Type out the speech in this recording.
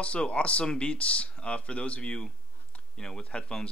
Also, awesome beats for those of you, you know, with headphones.